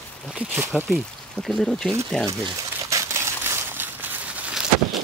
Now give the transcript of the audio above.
Look at your puppy. Look at little Jade down here.